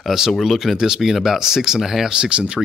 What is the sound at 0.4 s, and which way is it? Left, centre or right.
Speech, centre.